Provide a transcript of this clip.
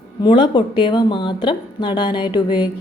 മുള പൊട്ടിയവ മാത്രം നടാനായിട്ട് ഉപയോഗിക്കുക.